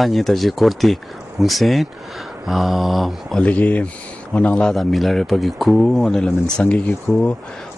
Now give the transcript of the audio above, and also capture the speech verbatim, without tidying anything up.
Ni taji korti ungsen olegi onangla da Milarepa ki ku, onela men sangye ki ku.